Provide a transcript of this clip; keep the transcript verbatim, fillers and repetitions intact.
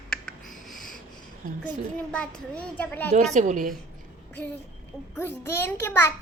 हाँ, कुछ दिन बात हुई जब जोर से बोलिए. कुछ, कुछ दिन की बात.